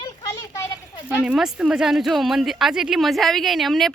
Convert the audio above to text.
અને મસ્ત મજાનું જો મંદિર. આજે એટલી મજા આવી ગઈ ને અમને.